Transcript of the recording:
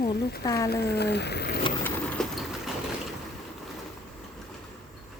หูลูกตาเลย